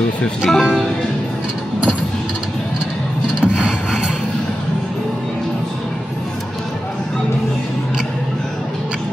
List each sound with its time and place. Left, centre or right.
0.5 s speech: centre
3.5 s wood: right